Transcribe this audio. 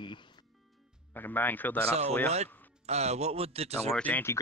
Fucking bang, filled that up for you. What would the dessert Don't worry, it's be? anti.